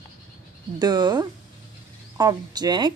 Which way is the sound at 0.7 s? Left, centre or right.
Centre.